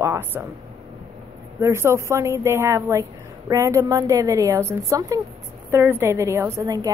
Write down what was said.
Awesome. They're so funny. They have like random Monday videos and something Thursday videos, and then.